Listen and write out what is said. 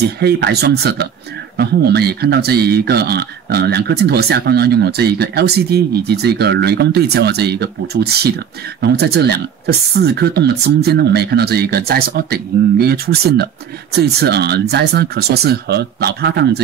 黑白双色的。然后我们也看到这一个两颗镜头的下方呢，拥有这一个 LCD 以及这个雷光对焦的这一个辅助器的。然后在这四颗洞的中间呢，我们也看到这一个 Zeiss Optic 隐约出现的。这一次啊，Zeiss 呢可说是和老搭档这。